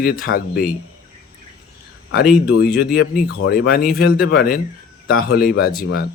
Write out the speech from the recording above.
থাকবেই। আর এই দই যদি আপনি ঘরে বানিয়ে ফেলতে পারেন তাহলেই বাজিমাত।